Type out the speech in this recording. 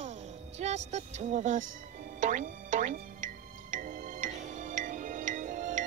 Just the two of us.